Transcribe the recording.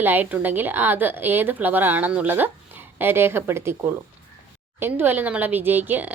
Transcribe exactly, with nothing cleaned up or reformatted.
ായിട്ടുണ്ടെങ്കിൽ അത് ഏത് ഫ്ലവറാണെന്നുള്ളത് രേഖപ്പെടുത്തിക്കോളൂ. എന്തുവായാലും നമ്മളെ വിജയ്ക്ക്.